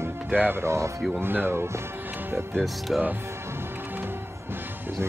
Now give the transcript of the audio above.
Davidoff, you will know that this stuff is